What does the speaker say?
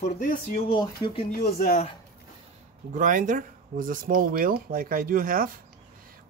For this you can use a grinder with a small wheel like I do have.